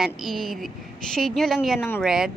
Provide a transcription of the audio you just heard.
I-shade nyo lang yan ng red.